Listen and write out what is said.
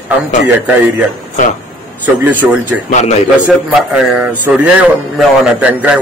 आमची एका एरियाक सगळे शिवोलचे. मार्ना एरिया. तशेंच सोडये मेळना तांकांय.